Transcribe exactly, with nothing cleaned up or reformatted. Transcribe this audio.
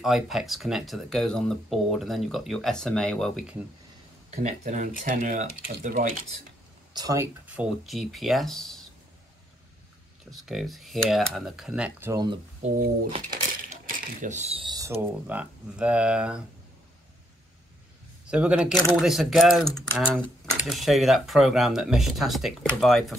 I P E X connector that goes on the board, and then you've got your S M A where we can connect an antenna of the right type for G P S. Just goes here, and the connector on the board, you just saw that there. So we're gonna give all this a go and just show you that program that Meshtastic provide for